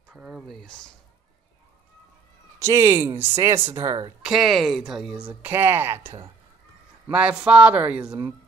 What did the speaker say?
Purvis. Jane sister, Kate is cat. My father is.